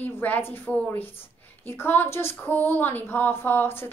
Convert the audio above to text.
Be ready for it. You can't just call on him half-heartedly.